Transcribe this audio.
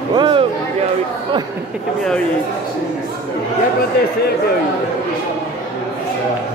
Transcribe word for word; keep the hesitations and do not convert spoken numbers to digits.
Ô, Piauí! Piauí! O que aconteceu, Piauí?